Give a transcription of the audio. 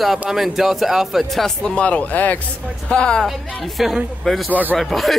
Up, I'm in Delta Alpha Tesla Model X. Ha! You feel me? They just walk right by.